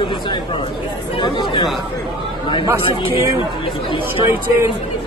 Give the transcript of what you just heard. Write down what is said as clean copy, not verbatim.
Massive queue, straight in.